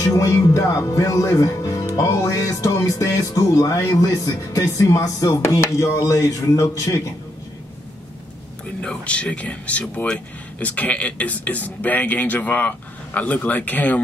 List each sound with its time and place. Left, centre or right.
0.0 s speech: left
8.8 s speech: centre